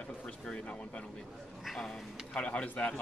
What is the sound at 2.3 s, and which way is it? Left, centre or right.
Speech, left.